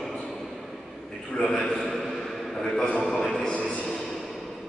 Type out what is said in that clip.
Mais tout leur être n'avait pas encore été saisi.